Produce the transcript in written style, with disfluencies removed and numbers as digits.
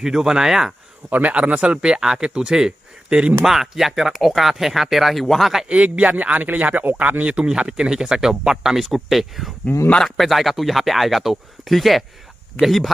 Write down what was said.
Video बनाया और मैं अरुणाचल पे आके तुझे तेरी माँ की तेरा औकात है, हाँ तेरा ही वहां का एक भी आदमी आने के लिए यहाँ पे औकात नहीं है। तुम यहाँ पे नहीं कह सकते हो बदतमीज कुत्ते, नरक पे जाएगा तू यहाँ पे आएगा तो, ठीक है। यही।